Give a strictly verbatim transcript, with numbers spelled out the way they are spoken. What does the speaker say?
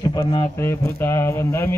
पन्नासे भूता वंदामि.